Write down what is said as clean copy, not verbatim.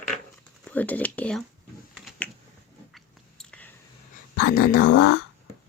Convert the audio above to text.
보여드릴게요. 바나나와.